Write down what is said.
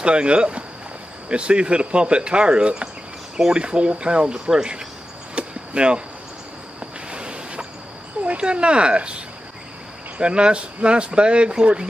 Thing up and see if it'll pump that tire up 44 pounds of pressure. Now, oh, ain't that nice? Got a nice bag for it to